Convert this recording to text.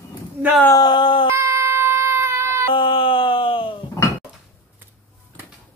No!